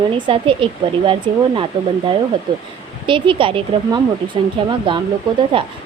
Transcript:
સાથે એક પરિવાર જેવો નાતો બંધાયો હતો. તેથી કાર્યક્રમમાં મોટી સંખ્યામાં ગામ લોકો તથા